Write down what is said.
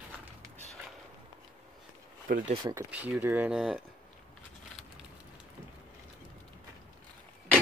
Put a different computer in it.